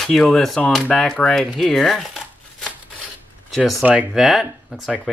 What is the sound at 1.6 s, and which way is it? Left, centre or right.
Speech, centre.